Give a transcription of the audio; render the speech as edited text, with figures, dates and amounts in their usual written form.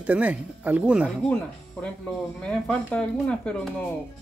¿Tenés algunas? Algunas, por ejemplo, me hacen falta algunas, pero no.